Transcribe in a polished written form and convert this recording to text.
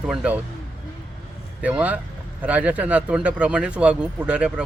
नातवंड आहोत, तेव्हा राजाच्या नातवंडाप्रमाणेच वागू, पुढाऱ्याप्रमाणे.